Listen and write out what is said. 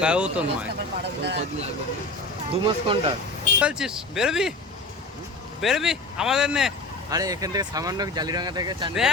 তাও তো নয়। 2 মাস কোনটা বলছিস? বেরোবি বেরোবি আমাদের নে। আরে এখান থেকে সামান্য জালিডাঙ্গা থেকে।